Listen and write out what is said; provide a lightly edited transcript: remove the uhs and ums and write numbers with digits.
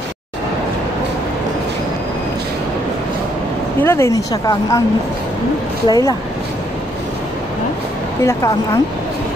Pila din siya kaang-ang, Laila? Pila ka ang-ang?